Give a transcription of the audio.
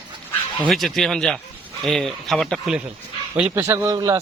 হয়েছে, তুই এখন যা, এ খাবারটা খুলে ফেল। ওই যে প্রেশার কুকারগুলো।